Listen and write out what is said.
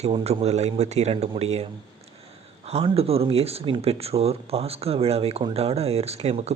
1 முதல் 52 முடிய. ஆண்டுதோறும் இயேசுவின் பெற்றோர் பாஸ்கா விழாவை கொண்டாட எருசலேமுக்கு.